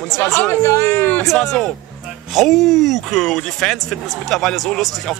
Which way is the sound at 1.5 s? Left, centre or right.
Centre.